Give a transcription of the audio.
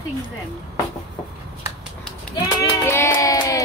Things in. Yay!